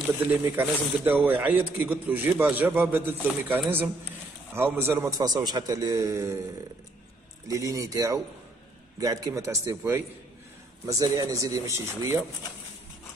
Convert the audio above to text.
بدل les mécanismes، قدا هو يعيط، كي قلت له جيبها جابها، بدلت له mécanisme، هاو مازالوا ما تفاصلوش حتى les lignes تاعو، قاعد كيما تاع ستيب واي، مازال يعني يزيد يمشي شوية.